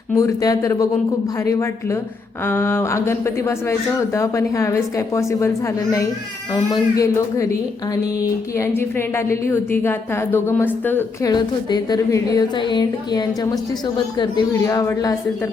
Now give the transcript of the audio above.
मूर्त्या, तर बघून खूप भारी वाटलं. गणपती बसवायचा होता, पण ह्यावेळेस काय पॉसिबल झालं नाही. मग गेलो घरी आणि कियांची फ्रेंड आलेली होती गाथा, दोघं मस्त खेळत होते. तर व्हिडिओचा एंड कियांच्या मस्तीसोबत करते. व्हिडिओ आवडला असेल तर.